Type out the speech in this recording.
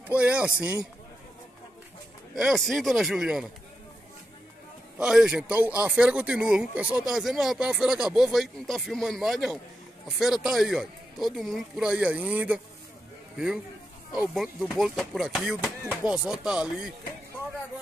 Pô, é assim. É assim, dona Juliana. Aí, gente, então a feira continua. O pessoal tá dizendo, mas rapaz, a feira acabou, foi, não tá filmando mais, não. A feira tá aí, ó. Todo mundo por aí ainda, viu? O banco do bolo tá por aqui, o Bozó tá ali.